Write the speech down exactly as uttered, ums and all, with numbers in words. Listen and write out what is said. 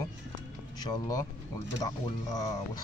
ان شاء الله. والبضع وال...